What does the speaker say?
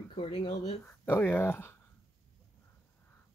Recording all this? Oh yeah.